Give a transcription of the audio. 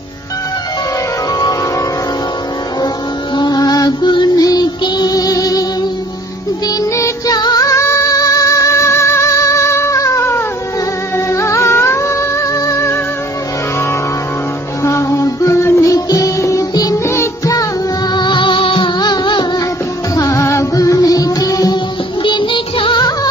फागुन के दिन चार, फागुन के दिन चार, फागुन के दिन चार।